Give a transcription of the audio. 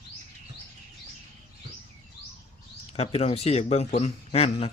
ครับพี่น้องที่อยากเบิ่งผลงานนะ